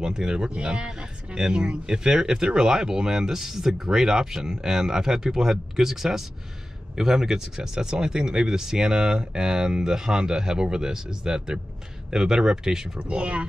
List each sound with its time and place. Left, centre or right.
0.0 s speech: centre
13.0 s speech: right